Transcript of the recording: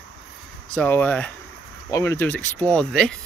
So what I'm going to do is explore this.